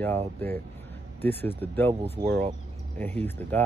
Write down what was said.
Y'all that this is the devil's world and he's the God.